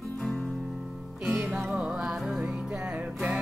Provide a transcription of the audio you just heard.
今を歩いてる。